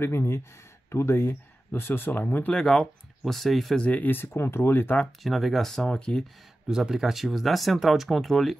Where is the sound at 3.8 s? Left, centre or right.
Left.